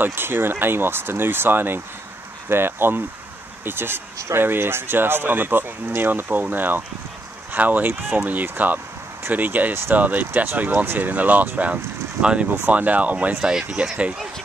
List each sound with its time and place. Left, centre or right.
0.0 s speech: right
13.4 s speech: centre